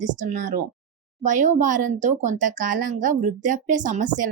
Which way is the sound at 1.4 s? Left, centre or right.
Right.